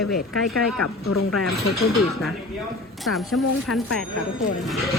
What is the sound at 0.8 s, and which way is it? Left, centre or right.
Speech, left.